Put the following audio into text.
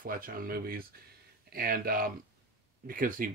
Fletch on movies, and because he